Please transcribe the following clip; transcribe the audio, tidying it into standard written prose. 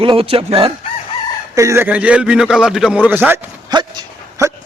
এগুলো হচ্ছে আপনার এই যে দেখেন, এই যে এলবিনো কালার দুটো মোরগ আছে। High high high.